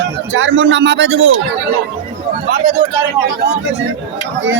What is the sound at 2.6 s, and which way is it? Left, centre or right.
Speech, right.